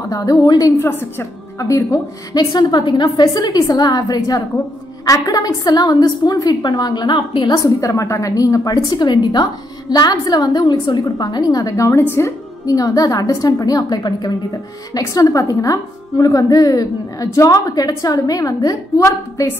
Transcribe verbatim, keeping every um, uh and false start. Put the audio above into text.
அதாவது old infrastructure அப்படி இருக்கும். நெக்ஸ்ட் வந்து பார்த்தீங்கன்னா ஃபெசிலிட்டிஸ் எல்லாம் ஆவரேஜாக இருக்கும். அகடமிக்ஸ் எல்லாம் வந்து ஸ்பூன் ஃபீட் பண்ணுவாங்களா அப்படியெல்லாம் சொல்லி தர மாட்டாங்க. நீங்கள் படிச்சுக்க வேண்டியதான். லேப்ஸில் வந்து உங்களுக்கு சொல்லிக் கொடுப்பாங்க, நீங்கள் அதை கவனிச்சு நீங்கள் வந்து அதை அண்டர்ஸ்டாண்ட் பண்ணி அப்ளை பண்ணிக்க வேண்டியது. நெக்ஸ்ட் வந்து பார்த்தீங்கன்னா உங்களுக்கு வந்து ஜாப் கிடைச்சாலுமே வந்து புவர் பிளேஸ்.